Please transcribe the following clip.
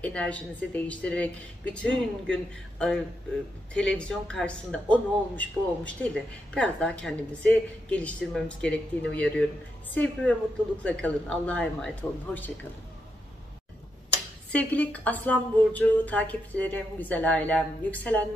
Enerjinizi değiştirerek bütün gün televizyon karşısında o ne olmuş bu olmuş değil de biraz daha kendimizi geliştirmemiz gerektiğini uyarıyorum. Sevgi ve mutlulukla kalın. Allah'a emanet olun. Hoşça kalın. Sevgili Aslan Burcu takipçilerim, güzel ailem, yükselen